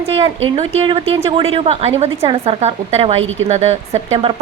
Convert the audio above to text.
ചെയ്യാൻ 875 കോടി രൂപ അനുവദിച്ചാണ് സർക്കാർ ഉത്തരവായിരിക്കുന്നത്. സെപ്റ്റംബർ